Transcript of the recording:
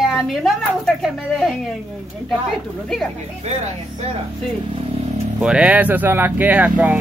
A mí no me gusta que me dejen en capítulo, dígame. Espera, espera. Sí. Por eso son las quejas con